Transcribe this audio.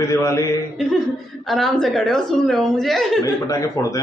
दिवाली। आराम से खड़े हो, सुन रहे हो मुझे? नहीं, पटाखे फोड़ते हैं।